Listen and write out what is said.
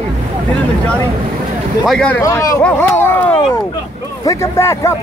Get in there, Johnny. I got it. Whoa, whoa, whoa! Pick him back up.